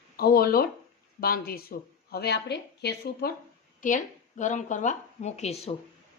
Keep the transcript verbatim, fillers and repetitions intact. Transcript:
આવો લોટ બાંધીશું. હવે આપણે ગેસ ઉપર તેલ ગરમ કરવા મૂકીશું.